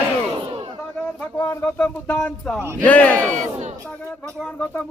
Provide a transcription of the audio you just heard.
तथागत भगवान गौतम बुद्धांचा जय. तथागत भगवान गौतम.